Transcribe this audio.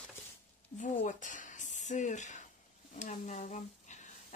Вот, сыр.